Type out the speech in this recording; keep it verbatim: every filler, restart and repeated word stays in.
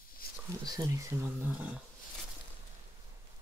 Can't see anything on there.